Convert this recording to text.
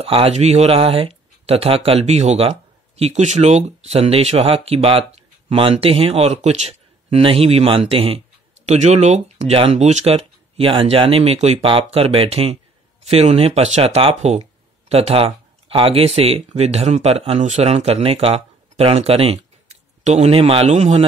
आज भी हो रहा है तथा कल भी होगा कि कुछ लोग संदेशवाहक की बात मानते हैं और कुछ नहीं भी मानते हैं। तो जो लोग जानबूझकर या अनजाने में कोई पाप कर बैठें, फिर उन्हें पश्चाताप हो तथा आगे से वे धर्म पर अनुसरण करने का प्रण करें, तो उन्हें मालूम होना।